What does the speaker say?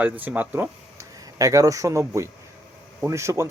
দিচ্ছি মাত্র 1190। 1950।